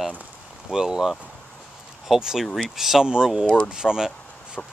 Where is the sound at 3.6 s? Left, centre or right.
Centre.